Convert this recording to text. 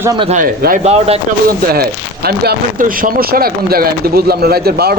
সামনে থাকে রাত 12টা 1টা পর্যন্ত। হ্যাঁ, আমি তো আপনার তো সমস্যাটা কোন জায়গায় আমি তো বুঝলাম না। রাতের 12টা।